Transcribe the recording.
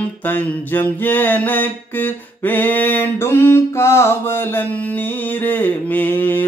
தஞ்சம் எனக்கு வேண்டும் காவலன் நீரே.